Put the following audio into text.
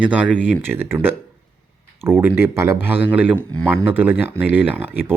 താഴുകയും ചെയ്തിട്ടുണ്ട്. റോഡിന്റെ പല ഭാഗങ്ങളിലും മണ്ണ് തെളിഞ്ഞ നിലയിലാണ് ഇപ്പോൾ.